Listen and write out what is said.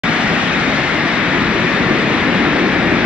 (no speech)